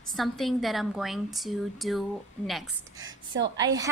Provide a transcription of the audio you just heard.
Something that I'm going to do next. So I